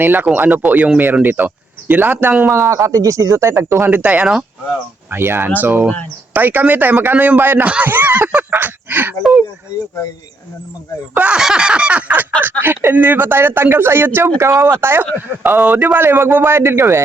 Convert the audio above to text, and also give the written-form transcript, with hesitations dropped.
Nila kung ano po yung meron dito. Yung lahat ng mga cottages dito tayo, tag 200 tayo, ano? Wow. Ayan, so, tay kami tay, magkano yung bayad na? Balik yan sa iyo kay ano naman kayo. Hindi pa tayo natanggap sa YouTube, kawawa tayo. Oh, di bale, magbabayad din kami.